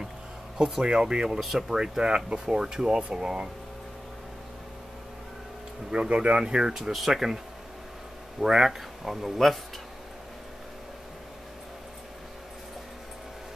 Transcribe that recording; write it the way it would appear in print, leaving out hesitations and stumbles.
Hopefully I'll be able to separate that before too awful long. And we'll go down here to the second rack on the left.